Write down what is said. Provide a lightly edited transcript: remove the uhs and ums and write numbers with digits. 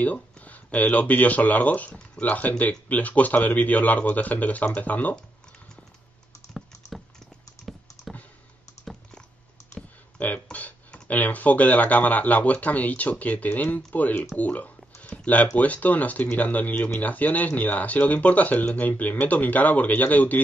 Los vídeos son largos. La gente les cuesta ver vídeos largos de gente que está empezando. El enfoque de la cámara, la webcam me ha dicho que te den por el culo. La he puesto, no estoy mirando ni iluminaciones ni nada. Si lo que importa es el gameplay. Meto mi cara porque ya que utilizo